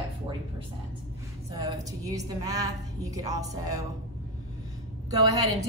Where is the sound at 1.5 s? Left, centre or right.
Centre.